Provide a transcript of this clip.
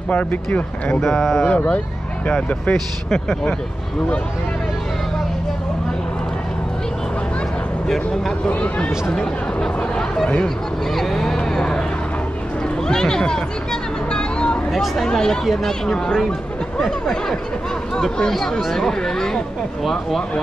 Barbecue and Okay. Over there, right? Yeah, the fish. Okay, we will. Meron ng hotdog kung gusto niyo. Ayun. Next time, lalakihan natin yung frame. The frame's too small. Ready, ready? One, one,